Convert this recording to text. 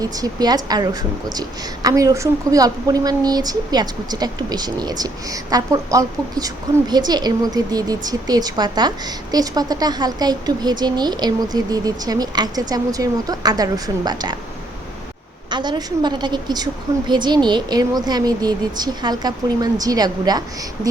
দিচ্ছি পেঁয়াজ আর রসুন কুচি। আমি রসুন খুবই অল্প পরিমাণ নিয়েছি, পেঁয়াজ কুচিটা একটু বেশি নিয়েছি। তারপর অল্প কিছুক্ষণ ভেজে এর মধ্যে দিয়ে দিচ্ছি তেজপাতা। তেজপাতাটা হালকা একটু ভেজে নিয়ে এর মধ্যে দিয়ে দিচ্ছি আমি 1 চা চামচের মতো আদা রসুন বাটা। আদা রসুন বাটাটাকে কিছুক্ষণ ভেজে নিয়ে এর মধ্যে আমি দিয়ে দিচ্ছি হালকা পরিমাণ জিরা গুঁড়া।